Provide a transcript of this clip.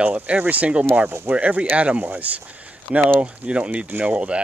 Of every single marble, where every atom was. No, you don't need to know all that.